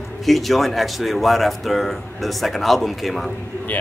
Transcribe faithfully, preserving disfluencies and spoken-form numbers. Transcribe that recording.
He joined actually right after the second album came out. Yeah.